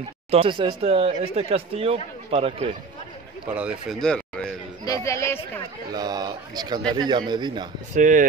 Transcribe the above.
Entonces, ¿este castillo para qué? Para defender desde el este. La Iskandariyya Medina. Sí.